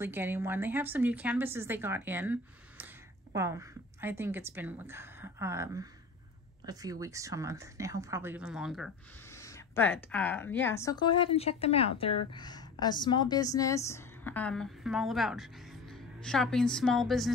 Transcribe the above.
Getting one. They have some new canvases they got in. Well, I think it's been a few weeks to a month now, probably even longer. But yeah, so go ahead and check them out. They're a small business. I'm all about shopping small business.